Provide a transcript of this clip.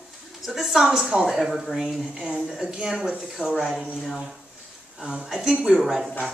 So this song is called Evergreen, and again with the co-writing, you know, I think we were writing about